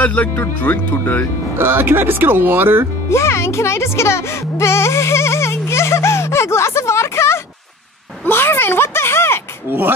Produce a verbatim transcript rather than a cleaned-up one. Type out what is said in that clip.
I'd like to drink today? Uh, can I just get a water? Yeah, and can I just get a big a glass of vodka? Marvin, what the heck? What?